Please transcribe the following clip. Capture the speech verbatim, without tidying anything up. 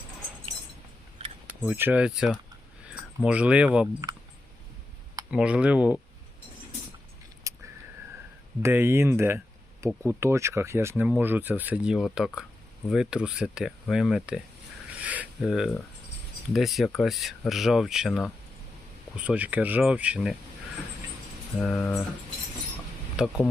Получається, можливо, можливо, де-інде по куточках, я ж не можу це все діло так витрусити, вимити. Е, десь якась ржавчина, кусочки ржавчини. Е, в такому.